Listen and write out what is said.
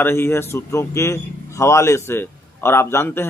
रही है सूत्रों के हवाले से। और आप जानते हैं।